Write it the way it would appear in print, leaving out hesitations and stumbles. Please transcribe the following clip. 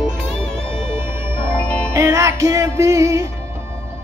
And I can't be.